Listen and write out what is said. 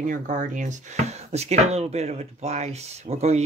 Your guardians. Let's get a little bit of advice. We're going to